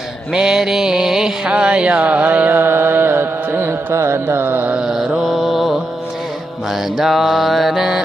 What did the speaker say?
मेरी हयात का दारो मदार।